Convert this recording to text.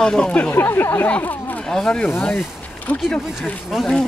どうもどうも。上がるよ。ドキドキ。